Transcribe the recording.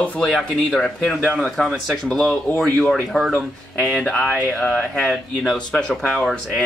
Hopefully I can either pin them down in the comment section below, or you already heard them and I had, you know, special powers.